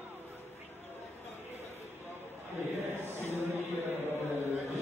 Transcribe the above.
Allez, next.